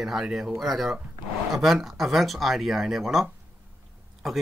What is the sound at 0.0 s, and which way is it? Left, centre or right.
Speech, centre.